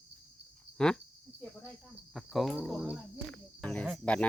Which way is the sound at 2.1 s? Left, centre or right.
Centre.